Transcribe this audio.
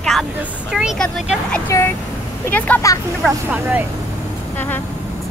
On the street because we just entered. We just got back from the restaurant, right? Uh-huh.